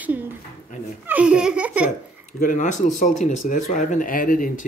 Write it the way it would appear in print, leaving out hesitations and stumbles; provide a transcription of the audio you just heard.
I know. Okay. So you've got a nice little saltiness, so that's why I haven't added into